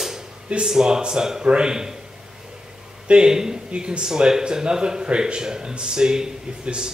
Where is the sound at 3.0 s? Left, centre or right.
Right.